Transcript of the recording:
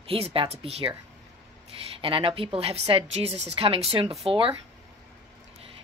He's about to be here. And I know people have said Jesus is coming soon before.